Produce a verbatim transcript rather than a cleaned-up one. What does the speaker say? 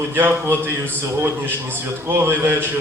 Подякувати і у сьогоднішній святковий вечір.